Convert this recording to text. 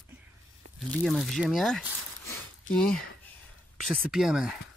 Wbijemy w ziemię i przysypiemy.